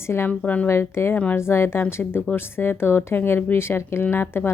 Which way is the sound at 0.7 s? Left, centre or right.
Left.